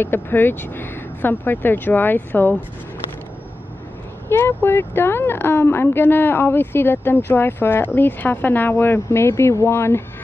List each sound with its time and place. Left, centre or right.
0.0 s speech: left
4.3 s speech: left